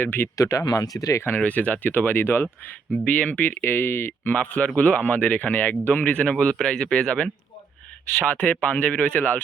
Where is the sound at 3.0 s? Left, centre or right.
Left.